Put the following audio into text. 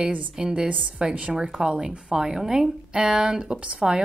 In this function we're calling file name and file.